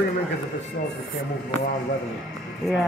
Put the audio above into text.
Bring them in because if it snows, we can't move them around readily. Yeah.